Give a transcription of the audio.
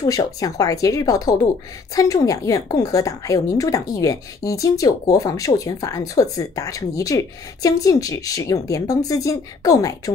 助手向《华尔街日报》透露，参众两院共和党还有民主党议员已经就国防授权法案措辞达成一致，将禁止使用联邦资金购买中。